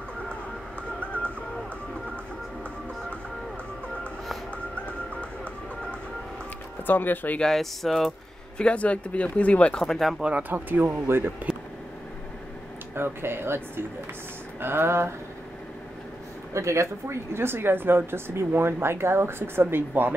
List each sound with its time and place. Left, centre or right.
6.9 s speech: left
7.3 s speech: centre
8.5 s speech: left
9.8 s speech: centre
10.5 s speech: right
12.9 s speech: right
16.5 s speech: right